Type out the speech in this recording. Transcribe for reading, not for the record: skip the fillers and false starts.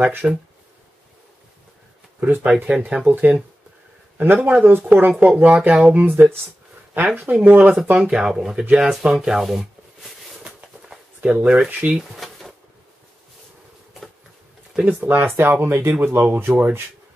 Collection. Produced by Ted Templeton. Another one of those quote-unquote rock albums that's actually more or less a funk album, like a jazz funk album. Let's get a lyric sheet. I think it's the last album they did with Lowell George.